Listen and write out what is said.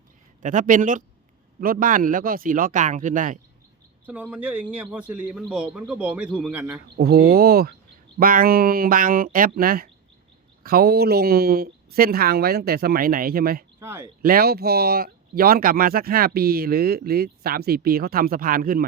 แต่ถ้าเป็นรถบ้านแล้วก็สี่ล้อกลางขึ้นได้ ถนนมันเยอะอย่างเงี้ยพอ Siri มันบอกมันก็บอกไม่ถูกเหมือนกันนะ โอ้โห บางแอปนะเขาลงเส้นทางไว้ตั้งแต่สมัยไหนใช่ไหม ใช่ แล้วพอย้อนกลับมาสัก5 ปีหรือ3-4 ปีเขาทำสะพานขึ้นใหม่